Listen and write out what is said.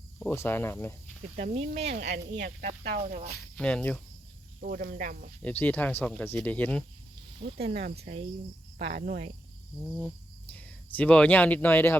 โอ้สาน้ำไหม เป็นแต่มีแมงอันเอียกตับเต่าแต่ว่า แม่นอยู่ ตัวดำๆอะ FC ทางช่องก็สิได้เห็น อู้แต่น้ำใสอยู่ป่าหน่อย สิบ่ยาวนิดหน่อยเด้อครับ